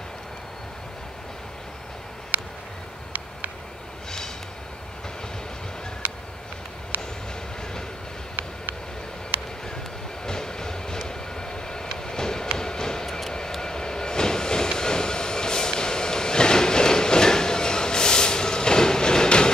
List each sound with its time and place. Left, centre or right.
6.0 s a sound: right
10.2 s vehicle: left
12.5 s train: left